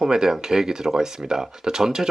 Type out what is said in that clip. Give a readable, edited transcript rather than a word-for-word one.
에 대한 계획이 들어가 있습니다. 전체적으로.